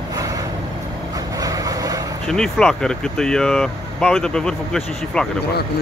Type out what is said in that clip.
Și nu-i flacără cât îi... Ba, uite pe vârful căștii și flacără, parcă.